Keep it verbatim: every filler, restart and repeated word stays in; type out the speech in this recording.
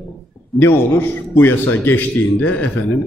Ne olur bu yasa geçtiğinde efendim?